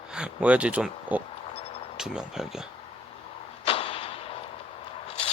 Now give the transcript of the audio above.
뭐야지 좀, 두 명 발견.